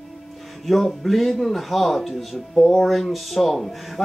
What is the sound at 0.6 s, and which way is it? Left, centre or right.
Speech, centre.